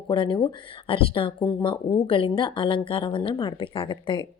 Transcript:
ಕೂಡ ನೀವು ಅರಿಶಿನ, ಕುಂಕುಮ, ಹೂಗಳಿಂದ ಅಲಂಕಾರವನ್ನು ಮಾಡಬೇಕಾಗತ್ತೆ.